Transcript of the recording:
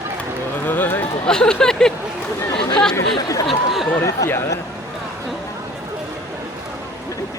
โอ้ย โตที่เสียแล้ว